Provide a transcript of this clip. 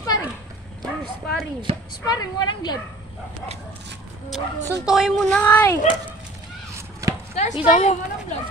Sparring. Sparring. Sparring, walang glove. Suntukin mo na nga eh. Kita mo. Sparring, walang glove.